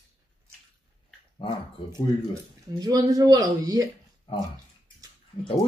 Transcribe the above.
啊，可规矩。你说那是我老姨。啊，都。